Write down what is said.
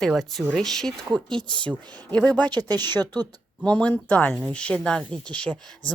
Цю решітку і цю. І ви бачите, що тут моментально, ще навіть ще з